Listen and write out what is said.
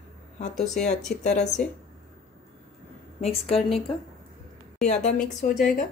हाथों से अच्छी तरह से मिक्स करने का। आधा मिक्स हो जाएगा।